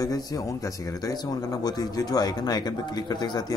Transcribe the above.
इसे ऑन कैसे करें, तो इसे ऑन करना बहुत ही ईजी है। जो आइकन पे क्लिक करते के साथ ही।